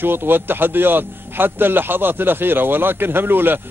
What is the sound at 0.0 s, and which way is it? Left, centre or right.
A man's voice, right.